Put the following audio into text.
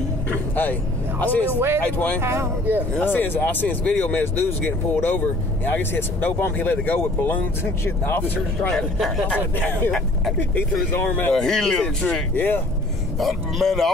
Hey, I seen his, hey, Twain. Yeah. I seen his video, man. This dude's getting pulled over, and I guess he had some dope on him. He let it go with balloons and shit. And the officers trying to. I was like, damn. He threw his arm out. A helium trick. Yeah. Man, the